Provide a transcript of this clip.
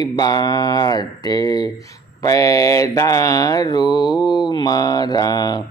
बाटे पैदारू मरा।